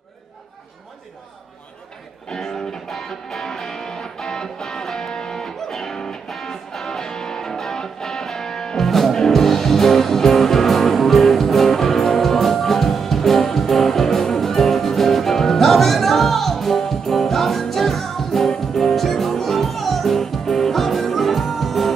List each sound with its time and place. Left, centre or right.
2.2 s music: centre